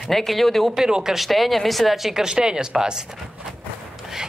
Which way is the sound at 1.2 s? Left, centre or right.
Centre.